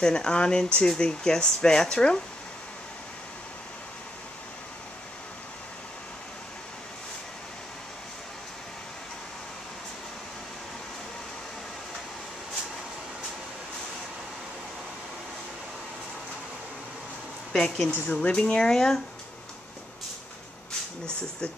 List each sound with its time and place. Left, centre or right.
0.0 s speech: centre
17.5 s speech: centre
18.1 s speech: left